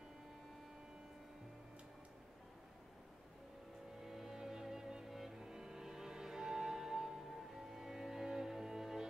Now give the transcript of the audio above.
(no speech)